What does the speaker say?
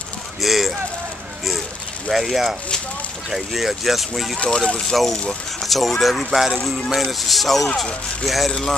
Yeah, yeah. You ready, y'all? Okay, yeah, just when you thought it was over, I told everybody we remain as a soldier. We had to learn.